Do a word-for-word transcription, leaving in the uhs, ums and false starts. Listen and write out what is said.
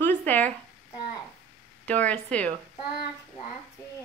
Who's there? Doris. Doris who? Doris.